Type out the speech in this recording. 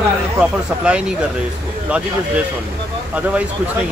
Proper supply नहीं कर रहे इसको। Logic is this only, otherwise कुछ नहीं।